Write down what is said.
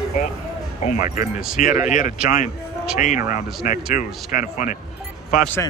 Oh my goodness. He had a giant chain around his neck too. It's kind of funny. 5 cents.